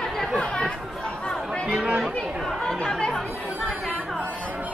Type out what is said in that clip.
平安。